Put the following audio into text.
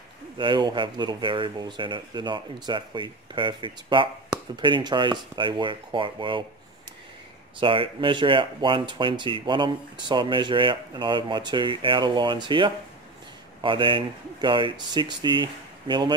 They all have little variables in it. They're not exactly perfect, but for pitting trays, they work quite well. So measure out 120. Once I measure out and I have my two outer lines here, I then go 60 mm.